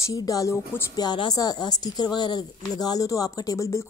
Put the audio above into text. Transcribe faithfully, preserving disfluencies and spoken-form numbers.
Sheet डालो, कुछ प्यारा सा स्टिकर वगैरह लगा लो, तो आपका टेबल बिल्कुल।